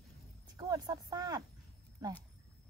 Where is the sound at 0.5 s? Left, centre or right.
Centre.